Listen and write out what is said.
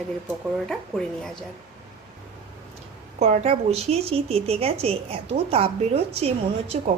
পকোড়াটা করে নেওয়া যাক। কড়াটা বসিয়েছি, তেতে গেছে, এত তাপ বেরোচ্ছে মনে হচ্ছে।